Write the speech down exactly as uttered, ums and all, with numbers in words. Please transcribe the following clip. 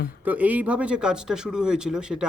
তো এইভাবে যে কাজটা শুরু হয়েছিল সেটা।